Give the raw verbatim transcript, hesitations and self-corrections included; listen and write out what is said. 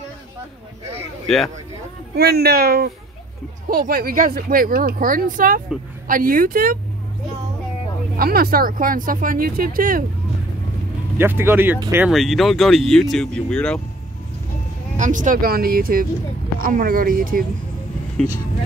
Yeah. Window. Oh, wait, we guys, wait, we're recording stuff on YouTube? I'm gonna start recording stuff on YouTube too. You have to go to your camera. You don't go to YouTube, you weirdo. I'm still going to YouTube. I'm gonna go to YouTube.